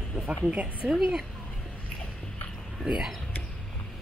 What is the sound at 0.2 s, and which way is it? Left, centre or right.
Speech, right.